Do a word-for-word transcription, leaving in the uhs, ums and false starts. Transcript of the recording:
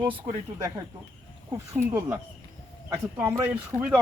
Close করে একটু দেখাই তো, খুব সুন্দর লাগছে। আচ্ছা, তো আমরা এর সুবিধা।